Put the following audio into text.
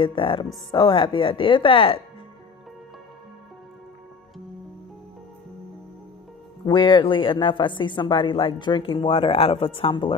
That. I'm so happy I did that. Weirdly enough, I see somebody like drinking water out of a tumbler.